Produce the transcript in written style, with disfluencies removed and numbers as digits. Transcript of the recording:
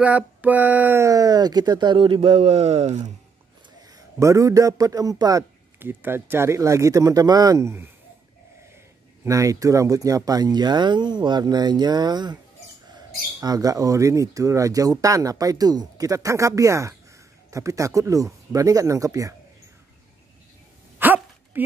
Jerapah. Kita taruh di bawah. Baru dapat 4. Kita cari lagi teman-teman. Nah, itu rambutnya panjang, warnanya agak oranye, itu raja hutan. Apa itu? Kita tangkap dia. Tapi takut loh. Berani nggak nangkep ya? Hap!